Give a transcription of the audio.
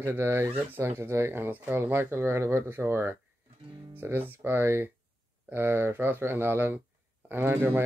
Today, good song today, and it's called Michael Rowed About the Shore. So this is by Foster and Allen, and I do my